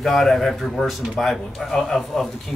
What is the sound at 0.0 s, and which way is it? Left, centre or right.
A man's voice, centre.